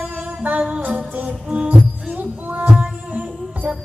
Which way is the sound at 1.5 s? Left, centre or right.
Right.